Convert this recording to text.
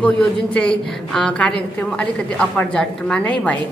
यो जुन चाहिँ कार्यक्रम अलिकति अपरझटमा नै भएको।